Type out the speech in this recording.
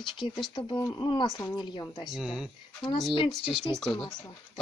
Это чтобы мы масло не льем, да, сюда. У нас, в принципе, в тесте мука, масло. Да?